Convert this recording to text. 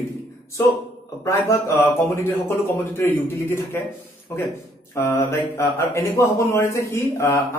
চ' প্ৰায়ভাগ কমডিটিৰ, সকলো কমডিটিৰ ইউটিলিটি থাকে, অ'কে। লাইক আৰু এনেকুৱা হ'ব নোৱাৰে যে সি।